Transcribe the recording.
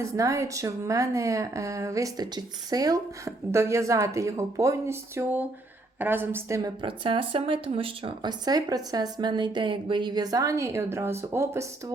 Не знаю, чи в мене вистачить сил дов'язати його повністю разом з тими процесами, тому що ось цей процес в мене йде якби і в'язання, і одразу опис.